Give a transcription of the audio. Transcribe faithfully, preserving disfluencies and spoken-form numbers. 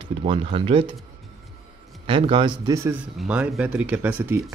With one hundred. And guys, this is my battery capacity.